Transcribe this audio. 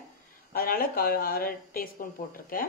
அதனால அரை டீஸ்பூன் போட்டிருக்கேன்.